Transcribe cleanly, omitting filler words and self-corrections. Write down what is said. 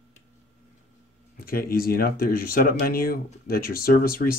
Okay, easy enough. There's your setup menu. That's your service reset.